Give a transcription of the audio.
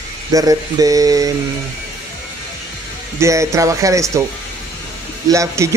de trabajar esto. La que yo